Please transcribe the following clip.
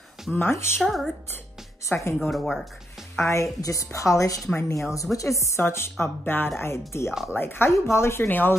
My shirt so I can go to work. I just polished my nails, which is such a bad idea. Like, how you polish your nails?